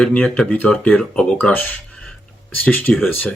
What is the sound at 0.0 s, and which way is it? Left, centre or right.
Speech, left.